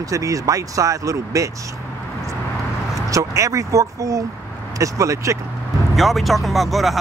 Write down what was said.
Into these bite-sized little bits. So every forkful is full of chicken. Y'all be talking about go to